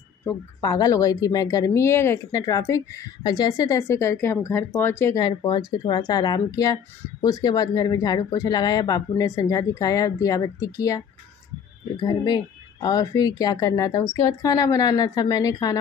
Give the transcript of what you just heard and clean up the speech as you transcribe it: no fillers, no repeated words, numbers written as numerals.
तो पागल हो गई थी मैं, गर्मी है, कितना ट्रैफिक। और जैसे तैसे करके हम घर पहुँचे। घर पहुँच के थोड़ा सा आराम किया। उसके बाद घर में झाड़ू पोछा लगाया, बापू ने संझा दिखाया, दिया बत्ती किया घर में। और फिर क्या करना था, उसके बाद खाना बनाना था। मैंने खाना।